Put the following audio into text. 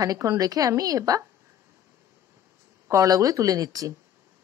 খানিকক্ষণ রেখে আমি এবার করলাগুলি তুলে নিচ্ছি।